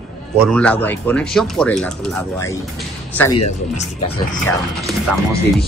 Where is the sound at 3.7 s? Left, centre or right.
Left.